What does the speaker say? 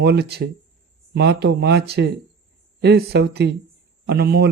Mall છે. મા તો મા છે, એ સૌથી અનમોલ.